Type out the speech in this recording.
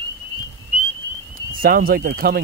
Sounds like they're coming.